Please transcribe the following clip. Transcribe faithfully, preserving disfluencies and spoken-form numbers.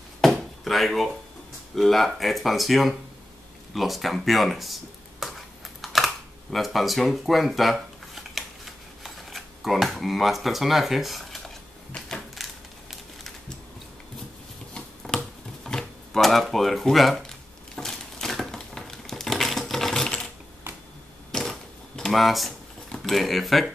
Traigo la expansión, Los Campeones. La expansión cuenta con más personajes para poder jugar, más de efectos.